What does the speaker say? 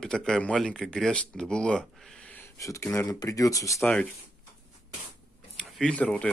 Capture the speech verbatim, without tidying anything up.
Такая маленькая грязь да была. Все-таки, наверное, придется ставить фильтр вот.